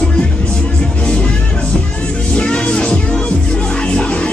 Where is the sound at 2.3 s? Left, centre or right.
Left.